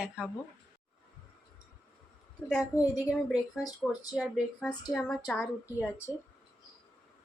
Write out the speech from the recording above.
দেখাবো। তো দেখো, এইদিকে আমি ব্রেকফাস্ট করছি, আর ব্রেকফাস্টে আমার চা রুটি আছে।